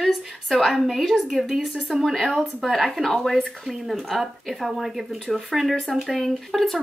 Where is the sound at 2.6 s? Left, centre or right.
Centre.